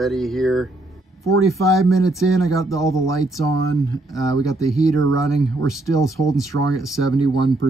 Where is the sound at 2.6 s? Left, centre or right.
Centre.